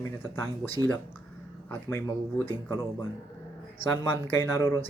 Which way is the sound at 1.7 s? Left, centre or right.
Centre.